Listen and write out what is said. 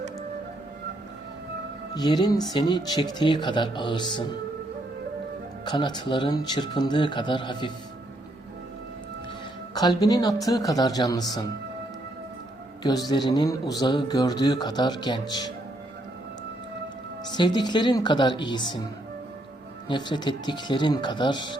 Yerin seni çektiği kadar ağırsın. Kanatların çırpındığı kadar hafif. Kalbinin attığı kadar canlısın. Gözlerinin uzağı gördüğü kadar genç. Sevdiklerin kadar iyisin. Nefret ettiklerin kadar.